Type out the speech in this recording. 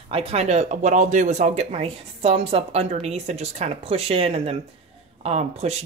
What I'll do is I'll get my thumbs up underneath and just kind of push in and then push